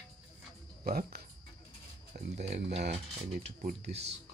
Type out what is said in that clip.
Back, and then I need to put this.